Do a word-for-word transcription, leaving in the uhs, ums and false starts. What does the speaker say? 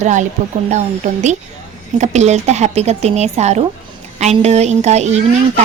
రాలిపోకుండా ఉంటుంది. ఇంకా పిల్లలతో హ్యాపీగా తినేశారు. అండ్ ఇంకా ఈవినింగ్.